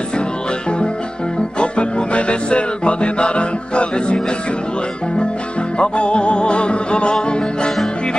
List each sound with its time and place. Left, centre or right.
1.6 s music: left
5.8 s music: left